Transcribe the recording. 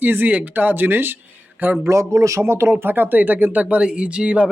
Easy একটা জিনিস, কারণ ব্লকগুলো সমতল থাকাতে এটা কিন্তু একবারে ইজিভাবে।